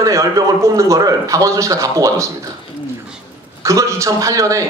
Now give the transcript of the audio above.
10명을 뽑는 거를 박원순 씨가 다 뽑아줬습니다. 그걸 2008년에.